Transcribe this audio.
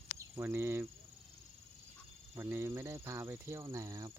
วันนี้ไม่ได้พาไปเที่ยวไหนครับ